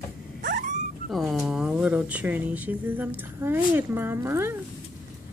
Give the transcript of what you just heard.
Aw, little Trini. She says, I'm tired, Mama.